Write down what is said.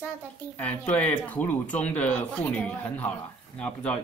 哎，对哺乳中的妇女很好啦。那不知道。